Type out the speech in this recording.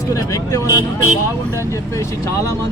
వ్యక్తి ఎవరైనా ఉంటే బాగుండే అని చెప్పేసి చాలా మంది.